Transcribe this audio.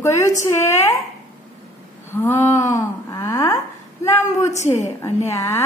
કયું છે? હા, આ લાંબુ છે અને આ.